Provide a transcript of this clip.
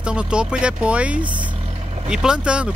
Estão no topo e depois ir plantando.